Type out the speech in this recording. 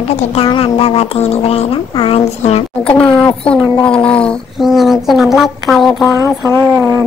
மட்டும் திட்டாமல் அன்பாக பார்த்தாங்க. எனக்கு ஆஞ்சநேயம். மிதுன ராசி நண்பர்களே, நீங்கள் இன்னைக்கு நல்ல காரியத்தால் செலவு.